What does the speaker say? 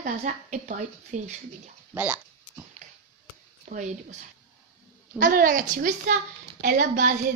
Casa e poi finisce il video. Bella. Ok. Poi riposare. Allora ragazzi, questa è la base.